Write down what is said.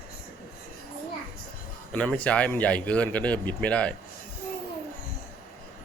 เนี่ย อันนั้นไม่ใช่มันใหญ่เกินก็เนอร์บิดไม่ได้ ไม่ยังไง